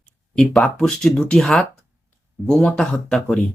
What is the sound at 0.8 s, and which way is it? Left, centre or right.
Speech, centre.